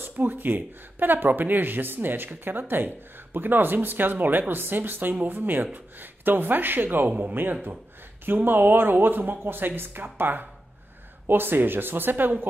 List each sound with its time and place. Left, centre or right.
0.1 s speech: right